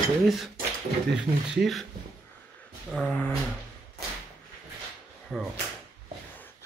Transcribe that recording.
Ist definitiv. Ja.